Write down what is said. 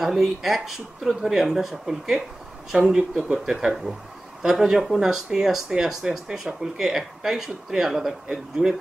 তাহলে এই এক সূত্র ধরে আমরা সকলকে সংযুক্ত করতে থাকব। তারপর যখন আস্তে আস্তে আস্তে আস্তে সকলকে একটাই সূত্রে আলাদা জুড়ে।